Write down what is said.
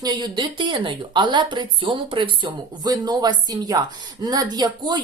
Дитиною, але при цьому при всьому винова сім'я, над якою